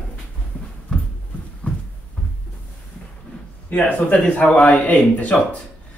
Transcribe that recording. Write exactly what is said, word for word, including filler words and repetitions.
Yeah, so that is how I aim the shot.